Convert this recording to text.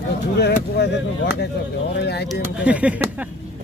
জুড়ে হয়ে কোবাইছে, তুমি ভয় খাইছো, ওর এই আইডিয়ার মতো।